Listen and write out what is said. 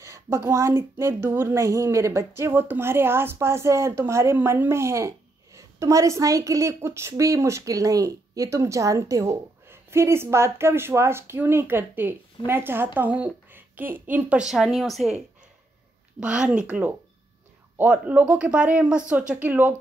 भगवान इतने दूर नहीं मेरे बच्चे, वो तुम्हारे आसपास है, तुम्हारे मन में है। तुम्हारे साईं के लिए कुछ भी मुश्किल नहीं, ये तुम जानते हो। फिर इस बात का विश्वास क्यों नहीं करते? मैं चाहता हूँ कि इन परेशानियों से बाहर निकलो और लोगों के बारे में मत सोचो कि लोग।